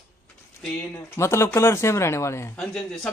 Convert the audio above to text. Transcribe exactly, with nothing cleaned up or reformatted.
तीन। मतलब colour same रहने वाले हैं। हाँ जी हाँ जी, सब।